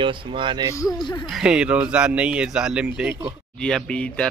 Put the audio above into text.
उस्मान है, रोज़ा नहीं है जालिम, देखो जी। अभी इधर।